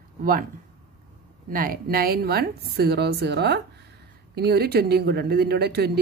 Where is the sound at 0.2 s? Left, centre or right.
Right.